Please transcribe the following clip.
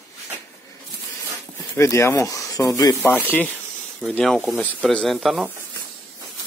Vediamo, sono due pacchi, vediamo come si presentano.